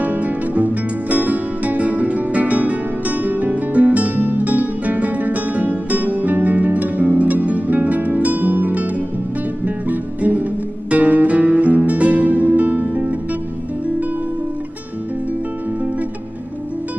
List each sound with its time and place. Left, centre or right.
0.0 s music: right